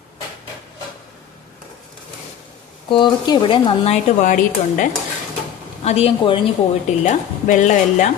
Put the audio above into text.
കോവയ്ക്ക ഇവിടെ നന്നായിട്ട് വാടിയിട്ടുണ്ട്. അധികം കുഴഞ്ഞു പോയിട്ടില്ല. വെള്ളമെല്ലാം.